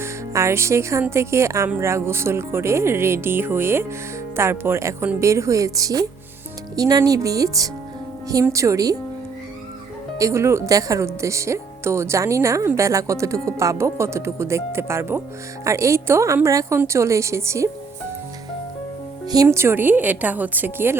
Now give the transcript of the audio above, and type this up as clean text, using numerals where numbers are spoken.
আর সেখান থেকে আমরা গোসল করে রেডি হয়ে তারপর এখন বের হয়েছি ইনানি বিচ, হিমছড়ি এগুলো দেখার উদ্দেশ্যে। তো জানি না বেলা কতটুকু পাবো, কতটুকু দেখতে পারবো। আর এই তো আমরা এখন চলে এসেছি হিমছড়ি। এটা হচ্ছে গিয়ে।